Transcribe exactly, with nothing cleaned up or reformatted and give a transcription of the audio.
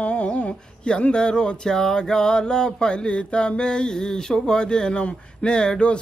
ఎందరో త్యాగాల ఫలితమే ఈ శుభదినం నేడు.